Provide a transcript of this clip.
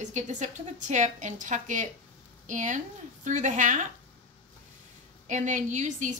Is get this up to the tip and tuck it in through the hat, and then use these